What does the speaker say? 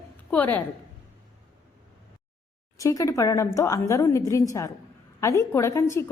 కోరారు. చీకటి పడడంతో అందరూ నిద్రించారు. అది కొడకంచి.